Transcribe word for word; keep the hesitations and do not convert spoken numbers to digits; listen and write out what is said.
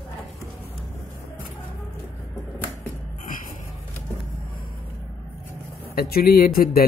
Actually ये।